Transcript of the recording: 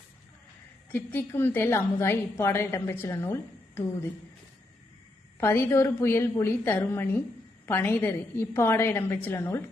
தித்திக்கும் தெல் அமுதாய் இப்பாடல் இடம்பெற்றுள்ள நூல் தூது. பதிதொரு புயல் புலி தருமணி பனைதரு இப்பாடல் இடம்பெற்றுள்ள நூல்.